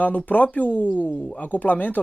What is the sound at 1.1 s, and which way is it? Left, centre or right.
Speech, left.